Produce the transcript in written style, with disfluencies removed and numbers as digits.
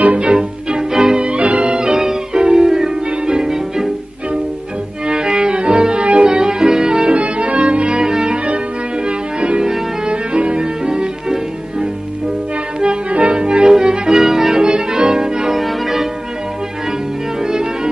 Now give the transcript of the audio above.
(no speech)